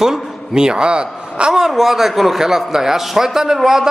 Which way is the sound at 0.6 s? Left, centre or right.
Right.